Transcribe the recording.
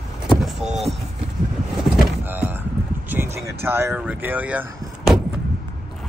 The full changing attire regalia.